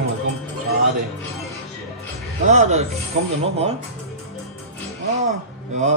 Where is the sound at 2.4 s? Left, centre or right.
Right.